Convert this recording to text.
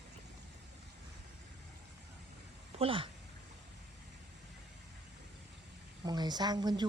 พูดล่ะ มองไงสร้างเพิ่นอยู่